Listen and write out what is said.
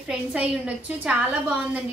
Friends అయి ఉండొచ్చు. చాలా బాగుందండి.